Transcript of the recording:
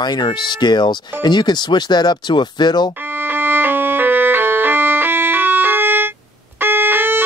Minor scales, and you can switch that up to a fiddle.